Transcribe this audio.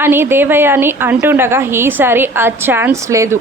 అని దేవయాని అంటుండగా ఈసారి ఆ ఛాన్స్ లేదు.